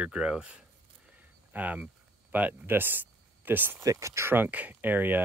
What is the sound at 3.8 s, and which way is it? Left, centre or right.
Speech, right.